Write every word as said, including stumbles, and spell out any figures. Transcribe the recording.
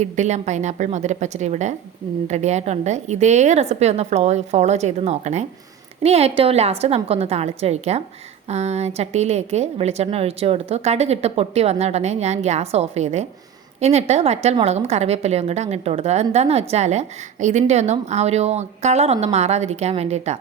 കിഡിലം pineapple മധുരപ്പച്ചടി ഇവിടെ റെഡിയായിട്ടുണ്ട്. ഇതേ റെസിപ്പി ഒന്ന് ഫ്ലോ ഫോളോ ചെയ്ത് നോക്കണേ. ഇനി ഏറ്റവും ലാസ്റ്റ് നമുക്കൊന്ന് താളിച്ചൊഴിക്കാം. ചട്ടിയിലേക്ക് വെളിച്ചെണ്ണ ഒഴിച്ചു കൊടുത്തു. കടുകിട്ട് പൊട്ടി വന്ന ഉടനെ ഞാൻ ഗ്യാസ് ഓഫ് ചെയ്തേ. എന്നിട്ട് വറ്റൽ മുളകും കറിവേപ്പിലയും കൂടെ അങ്ങിട്ട് കൊടുത്തു. അതെന്താണെന്ന് വെച്ചാൽ ഇതിന്റെ ഒന്നും ആ ഒരു കളറൊന്നും മാറാതിരിക്കാൻ വേണ്ടിയിട്ടാണ്.